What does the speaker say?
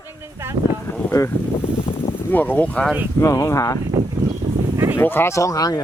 1132 เออ งัวกับหกขา ง่วงของหา หกขาสองหางเนี่ย